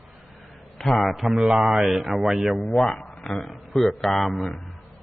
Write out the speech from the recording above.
ถ้าทำลายอวัยวะ เพื่อกาม